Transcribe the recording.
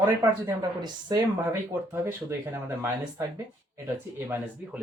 পরের পার্ট যদি আমরা করি, সেম ভাবেই করতে হবে, শুধু এখানে আমাদের মাইনাস থাকবে। এটা হচ্ছে এ minus B whole.